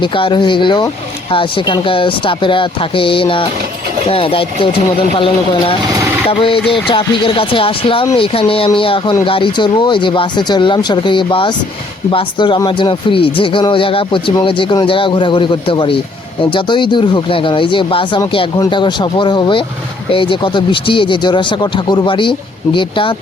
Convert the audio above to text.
বেকার হয়ে গেলো। আর সেখানকার স্টাফেরা থাকে না, হ্যাঁ, দায়িত্ব ঠিক মতন পালন করে না। তারপরে এই যে ট্রাফিকের কাছে আসলাম, এখানে আমি এখন গাড়ি চড়বো। এই যে বাসে চড়লাম, সরকারি বাস। বাস তো আমার জন্য ফ্রি, যে কোনো জায়গা পশ্চিমবঙ্গের যে কোনো জায়গায় ঘোরাঘুরি করতে পারি, যতই দূর হোক না কেন। এই যে বাস আমাকে 1 ঘন্টা করে সফর হবে। এই যে কত বৃষ্টি, এই যে জোড়াসাঁকো ঠাকুরবাড়ি গেটটা।